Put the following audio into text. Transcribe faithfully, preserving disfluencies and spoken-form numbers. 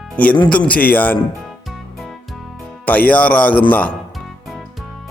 എന്തും ചെയ്യാൻ തയ്യാറാകുന്ന.